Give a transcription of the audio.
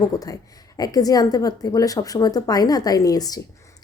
কোথায়, 1 কেজি আনতে পারতে। বলে সবসময় তো পাই না, তাই নিয়ে এসেছি।